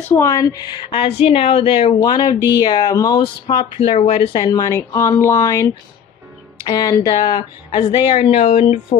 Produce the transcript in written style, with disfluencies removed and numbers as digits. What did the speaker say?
One, as you know, they're one of the most popular way to send money online, and as they are known for